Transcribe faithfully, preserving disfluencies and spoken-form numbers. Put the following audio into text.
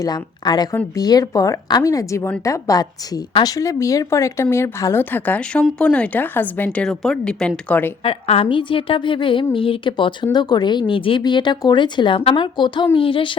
আর এখন বিয়ের পর আমি না জীবনটা বাঁচছি। আসলে বিয়ের পর একটা মেয়ের ভালো থাকা সম্পূর্ণ এটা হাজব্যান্ডের উপর ডিপেন্ড করে। আর আমি যেটা ভেবে মিহিরকে পছন্দ করে নিজেই বিয়েটা করেছিলাম, আমার কোথাও মিহিরের।